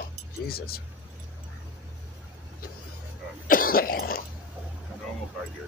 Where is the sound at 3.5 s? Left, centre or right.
Left.